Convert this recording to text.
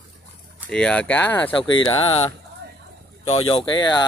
Thì cá sau khi đã cho vô cái.